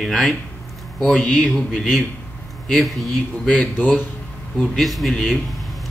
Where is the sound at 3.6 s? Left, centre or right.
Centre.